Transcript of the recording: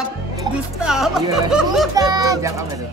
Dusta. Iya. Bukan. Sejak apa itu?